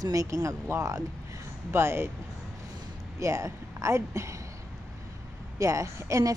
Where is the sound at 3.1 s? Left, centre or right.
Right.